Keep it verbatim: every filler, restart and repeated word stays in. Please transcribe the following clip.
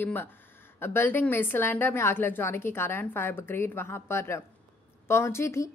Building में cylinder में आग लग जाने के कारण फायर ब्रिगेड वहां पर पहुंची थी।